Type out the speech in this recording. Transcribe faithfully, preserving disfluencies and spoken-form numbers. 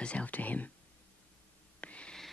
Herself to him.